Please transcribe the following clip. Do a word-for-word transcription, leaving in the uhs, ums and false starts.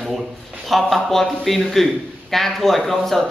មូល។ ផលប៉ះពាល់ទីពីរនោះគឺការធ្វើឲ្យក្រុមសិល្ប